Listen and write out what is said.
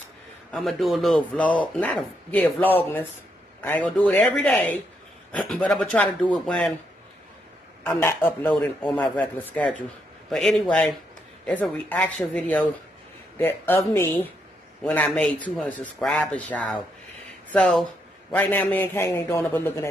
I'm gonna do a little vlog, not a, yeah, vlogmas. I ain't gonna do it every day, but I'm gonna try to do it when I'm not uploading on my regular schedule. But anyway, it's a reaction video that of me when I made 200 subscribers, y'all. So right now, me and Kane ain't doing it but looking at.